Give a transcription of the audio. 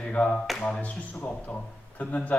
제가 말에 실수가 없도록 듣는 자.